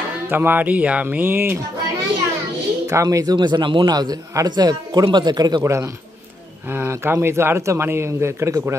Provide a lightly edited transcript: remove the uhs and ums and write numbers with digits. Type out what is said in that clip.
தமாடியாமி. காமேது சொன்ன மூணாவது, அடுத்த குடும்பத்தை கெடுக்கக்கூடாது. காமேது அடுத்த மனைவி வந்து கெடுக்கக்கூடாது.